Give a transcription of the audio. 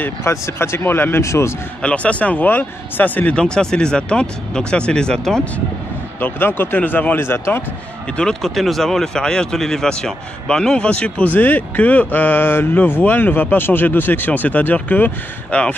C'est pratiquement la même chose. Alors ça c'est un voile, donc ça c'est les attentes, donc ça c'est les attentes. Donc d'un côté nous avons les attentes et de l'autre côté nous avons le ferraillage de l'élévation. Ben, nous on va supposer que le voile ne va pas changer de section, c'est-à-dire que en